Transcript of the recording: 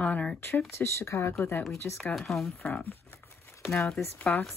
On our trip to Chicago that we just got home from. Now this box